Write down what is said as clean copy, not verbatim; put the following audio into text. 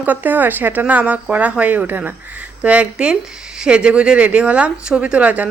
করতে হয়, সেটা না আমার করা হয়ে ওঠে না। তো একদিন সেজে গুজে রেডি হলাম ছবি তোলার জন্য।